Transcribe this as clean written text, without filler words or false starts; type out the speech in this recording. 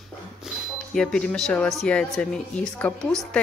Я перемешала с яйцами и с капустой.